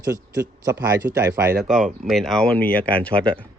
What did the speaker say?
ชุด supply ชุดจ่ายไฟแล้วก็ main out มันมีอาการช็อตอะ